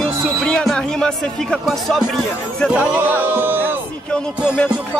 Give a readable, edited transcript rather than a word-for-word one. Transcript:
Sobrinha na rima, cê fica com a sobrinha. Cê tá ligado? É assim que eu não cometo.